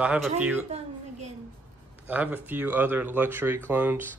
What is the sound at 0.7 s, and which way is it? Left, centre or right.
Speech, centre.